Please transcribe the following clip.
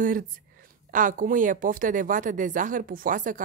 Acum îi e poftă de vată de zahăr pufoasă ca